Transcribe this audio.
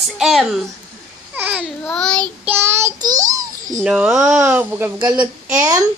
M. Daddy. No, bugal-bugal. M.